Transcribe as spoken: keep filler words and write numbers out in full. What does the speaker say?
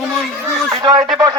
বিজয় দিবস।